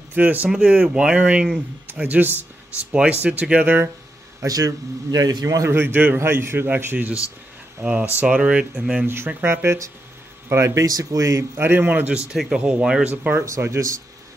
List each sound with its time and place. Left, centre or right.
0.1 s speech: right
0.5 s speech: centre; by 3.9 s right
4.5 s a man's voice: right
5.6 s speech: right; by 9.0 s centre
9.0 s a man's voice: right
11.5 s speech: right
12.3 s speech: centre
13.1 s speech: right
13.5 s speech: right